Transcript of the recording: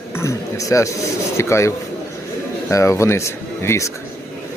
І все стікає вниз, віск.